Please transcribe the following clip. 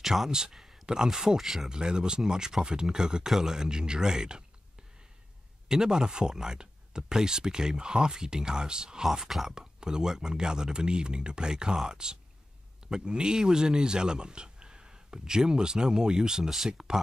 Chance, but unfortunately there wasn't much profit in Coca-Cola and gingerade. In about a fortnight, the place became half eating house, half club, where the workmen gathered of an evening to play cards. McNee was in his element, but Jim was no more use than a sick pup.